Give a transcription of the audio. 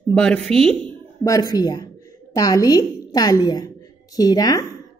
બરફી બરફિયા, તાલી તાલિયા, ખીરા.